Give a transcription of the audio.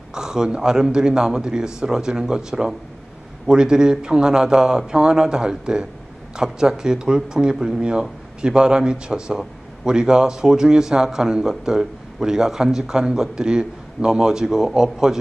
큰 아름드리 나무들이 쓰러지는 것처럼 우리들이 평안하다 평안하다 할 때 갑자기 돌풍이 불며 비바람이 쳐서 우리가 소중히 생각하는 것들, 우리가 간직하는 것들이 넘어지고.